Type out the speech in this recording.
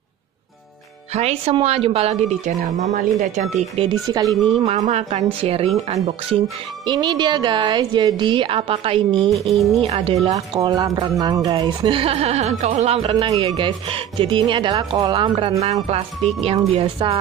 Hai semua, jumpa lagi di channel Mama Linda Cantik. Di edisi kali ini Mama akan sharing unboxing. Ini dia guys, jadi apakah ini? Ini adalah kolam renang guys. Kolam renang ya guys. Jadi ini adalah kolam renang plastik yang biasa.